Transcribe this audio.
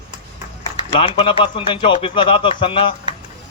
लहानपणापासून त्यांच्या ऑफिसला जात असताना.